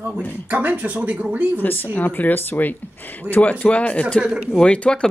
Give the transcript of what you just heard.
Ah oui. Quand même, ce sont des gros livres aussi. En plus, oui. Oui, toi, comme.